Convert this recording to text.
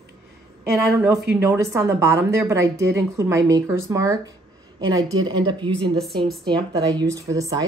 And I don't know if you noticed on the bottom there, but I did include my maker's mark, and I did end up using the same stamp that I used for the side.